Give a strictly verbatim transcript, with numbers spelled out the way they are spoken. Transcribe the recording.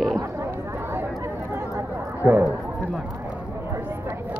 Go. Good luck.